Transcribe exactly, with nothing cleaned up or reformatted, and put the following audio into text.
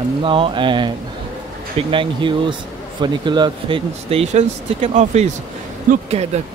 I'm now at Penang Hills Funicular Train Station's ticket office. Look at the